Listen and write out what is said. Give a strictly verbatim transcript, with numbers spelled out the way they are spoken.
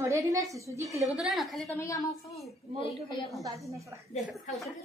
ନଡ଼ିଆ ଦିନ ଆସି ସୁଜି କିଲୋ କତୁର ଆଣ, ଖାଲି ତମେ ଆମ ସବୁ ଖାଇବା। ଖାଉଛ।